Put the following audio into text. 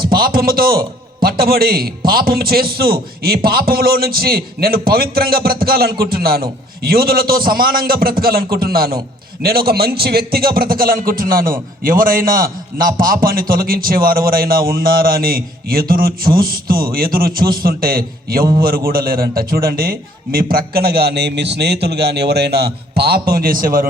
పాపముతో పట్టబడి పాపము చేస్తూ ఈ పాపములో నుంచి నేను పవిత్రంగా బ్రతకాలనుకుంటున్నాను, యూదులతో సమానంగా బ్రతకాలనుకుంటున్నాను, నేను ఒక మంచి వ్యక్తిగా బ్రతకాలనుకుంటున్నాను. ఎవరైనా నా పాపాన్ని తొలగించేవారు ఎవరైనా ఉన్నారా అని ఎదురు చూస్తూ ఎదురు చూస్తుంటే ఎవ్వరు కూడా లేరంట. చూడండి, మీ ప్రక్కన కానీ మీ స్నేహితులు కానీ ఎవరైనా పాపం చేసేవారు.